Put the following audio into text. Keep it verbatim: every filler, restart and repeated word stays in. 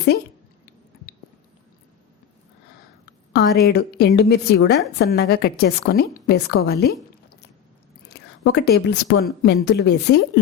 ఆరేడు ఎండుమిర్చి కూడా సన్నగా కట్ చేసుకొని వేసుకోవాలి. ఒక టేబుల్ స్పూన్ మెంతులు వేసి.